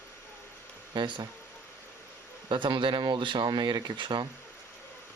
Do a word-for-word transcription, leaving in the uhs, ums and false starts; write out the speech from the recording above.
Neyse. Zaten bu deneme olduğu için almaya gerek yok şu an.